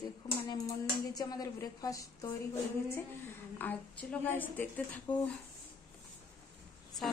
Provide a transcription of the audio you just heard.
দেখো মানে মর্নিংয়ে যে আমাদের ব্রেকফাস্ট তৈরি হয়ে গেছে। আর চলো গাইস, দেখতে থাকো।